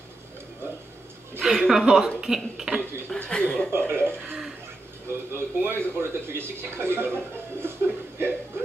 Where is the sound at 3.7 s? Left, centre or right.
Right.